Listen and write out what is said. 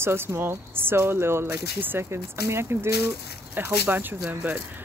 So small, so little, like a few seconds. I mean, I can do a whole bunch of them, but